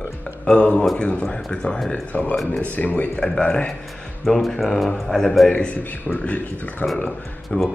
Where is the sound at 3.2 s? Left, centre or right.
Centre.